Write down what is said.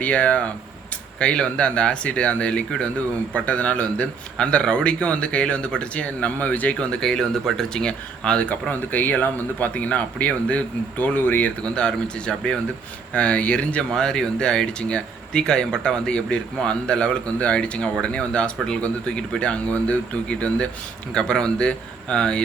கையில் வந்து அந்த ஆசிட் அந்த லிக்விட் வந்து பட்டதுனால வந்து அந்த ரவுடிக்கும் வந்து கையில் வந்து பட்டுருச்சு, நம்ம விஜய்க்கும் வந்து கையில் வந்து பட்டுருச்சுங்க. அதுக்கப்புறம் வந்து கையெல்லாம் வந்து பார்த்திங்கன்னா அப்படியே வந்து தோல் உரியறதுக்கு வந்து ஆரம்பிச்சிச்சு. அப்படியே வந்து எரிஞ்ச மாதிரி வந்து ஆயிடுச்சுங்க. தீக்காயம் பட்டால் வந்து எப்படி இருக்குமோ அந்த லெவலுக்கு வந்து ஆயிடுச்சுங்க. உடனே வந்து ஹாஸ்பிட்டலுக்கு வந்து தூக்கிட்டு போயிட்டு அங்கே வந்து தூக்கிட்டு வந்து அதுக்கப்புறம் வந்து.